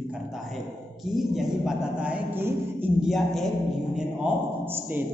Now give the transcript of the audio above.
करता है कि यही बताता है कि इंडिया एक union of state.